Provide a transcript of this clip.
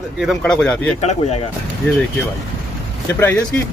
एकदम कड़क हो जाती है। कड़क हो जाएगा। ये देखिए भाई, क्या प्राइस है इसकी?